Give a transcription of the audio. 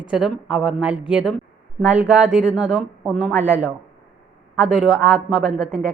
ച്ചതും അവർ നൽകിയതും നൽകാതിരുന്നതും ഒന്നും അല്ലല്ലോ. അതൊരു ആത്മബന്ധത്തിന്റെ.